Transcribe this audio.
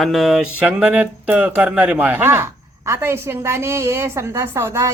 आणि शेंगदाण्यात करणारे माय आहे ना? हा, आता हे शेंगदाणे हे समजा सौदा.